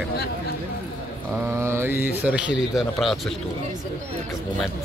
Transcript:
И са решили да направят също такъв момент.